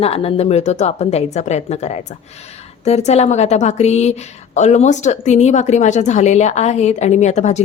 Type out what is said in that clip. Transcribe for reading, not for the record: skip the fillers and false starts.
आनंद मिळतो तो आपण द्यायचा प्रयत्न करायचा. तर चला मग, आता भाकरी ऑलमोस्ट तिन्ही भाकरी माझ्या झालेल्या आहेत आणि मी आता भाजी.